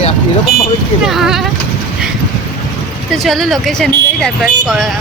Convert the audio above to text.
এরকম ভাবে কি? তো চলো লোকেশনে যাই, তারপর।